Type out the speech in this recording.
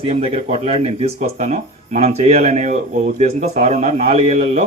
CM దగ్గర కొట్లాడి నేను తీసుకొస్తాను, మనం చేయాలనే ఉద్దేశంతో సార్ ఉన్నారు. 4 ఏళ్లలో.